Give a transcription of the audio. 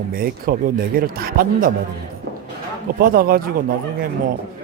메이크업 요 네 개를 다 받는단 말입니다. 그 받아가지고 나중에 뭐.